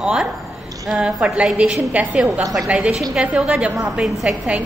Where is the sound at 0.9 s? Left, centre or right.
Centre.